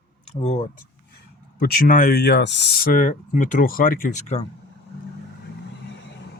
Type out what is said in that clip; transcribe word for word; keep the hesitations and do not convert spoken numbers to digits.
Вот. Починаю я з метро Харківська.